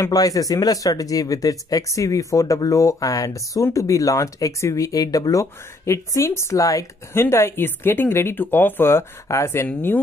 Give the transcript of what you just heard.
Employs a similar strategy with its XUV400 and soon to be launched XUV800. It seems like Hyundai is getting ready to offer as a new